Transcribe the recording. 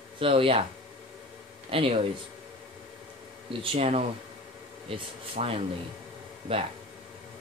So yeah. Anyways, the channel is finally back.